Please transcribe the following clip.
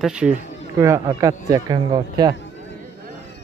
Tab sis kuj yog a kaj txias kawg nkaus thiab.